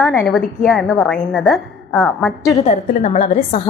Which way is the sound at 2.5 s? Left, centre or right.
Left.